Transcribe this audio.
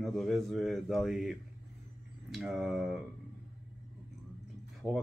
Nadovezuje da li ova